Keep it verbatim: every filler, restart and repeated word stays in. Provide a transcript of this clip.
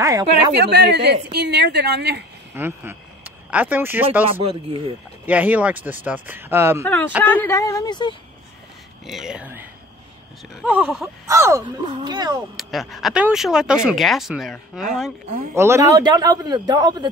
But I feel better that it's in there than on there. Mm-hmm. I think we should just throw Wait till my brother get here. Yeah, he likes this stuff. Um, Hold on, shine it down. Let me see. Yeah. Oh, oh, girl. Yeah, I think we should like throw yeah. some gas in there. Like, well, let me... No, don't open the don't open the.